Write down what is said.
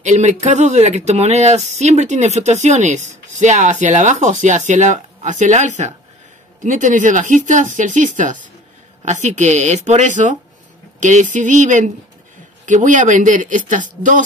El mercado de las criptomonedas siempre tiene fluctuaciones, sea hacia la baja o sea hacia la alza. Tiene tendencias bajistas y alcistas. Así que es por eso que decidí que voy a vender estas dos.